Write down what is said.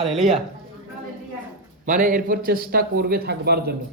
Hallelujah. মানে এরপর চেষ্টা করবে থাকবার জন্য।